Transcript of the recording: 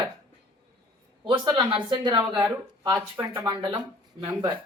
పూసల నరసింహరావు గారు, పాచిపెంట మండలం మెంబర్.